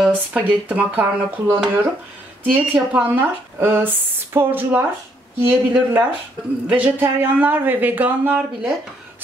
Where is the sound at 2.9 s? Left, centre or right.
Centre.